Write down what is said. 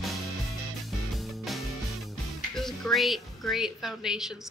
This is great, great foundation.